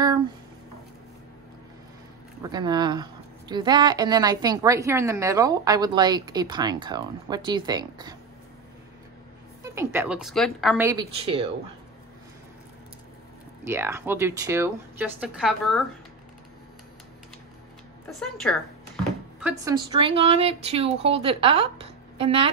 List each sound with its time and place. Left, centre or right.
2.4 s speech: centre
9.6 s speech: centre
13.7 s speech: centre
18.2 s a woman's voice: centre
19.4 s speech: centre